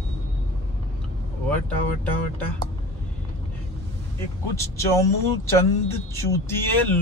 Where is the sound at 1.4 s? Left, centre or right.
Centre.